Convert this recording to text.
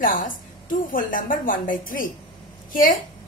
Plus 2 whole number 1 by 3. Here